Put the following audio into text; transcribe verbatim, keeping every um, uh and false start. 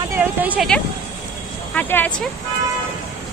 আমাদের ওই তো ওই সাইডে হাটে আছে।